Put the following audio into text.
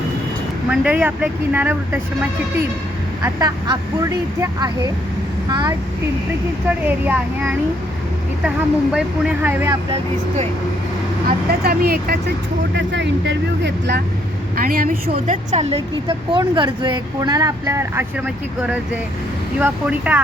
मंडळी, आपल्या किनारा वृद्धाश्रमाची टीम आता आकुर्डी इथे आहे. हा पिंपरी चिंचवड एरिया आहे आणि इथं हा मुंबई पुणे हायवे आपल्याला दिसतोय. आत्ताच आम्ही एकाचा छोटासा इंटरव्ह्यू घेतला आणि आम्ही शोधत चाललोय की इथं कोण गरजू आहे, कोणाला आपल्या आश्रमाची गरज आहे किंवा कोणी काय.